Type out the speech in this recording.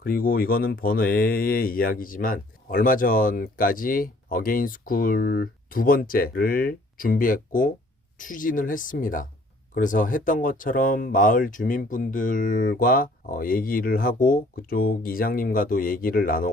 그리고 이거는 번외의 이야기지만 얼마 전까지 어게인스쿨 두 번째를 준비했고 추진을 했습니다. 그래서 했던 것처럼 마을 주민분들과 얘기를 하고 그쪽 이장님과도 얘기를 나눠.